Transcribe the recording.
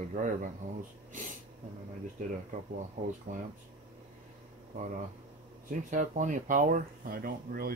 Dryer vent hose, and then I just did a couple of hose clamps. But seems to have plenty of power. I don't really